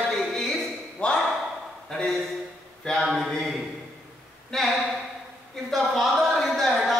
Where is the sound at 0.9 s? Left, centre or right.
Centre.